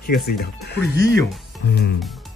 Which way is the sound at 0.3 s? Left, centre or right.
Left.